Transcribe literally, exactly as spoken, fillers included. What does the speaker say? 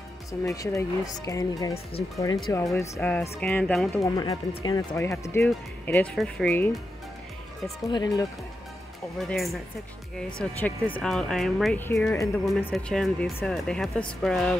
So make sure that you scan, you guys. It's important to always uh, scan. Download the Walmart app and scan. That's all you have to do. It is for free. Let's go ahead and look over there in that section. Okay, so check this out. I am right here in the women's section. These uh, they have the scrub.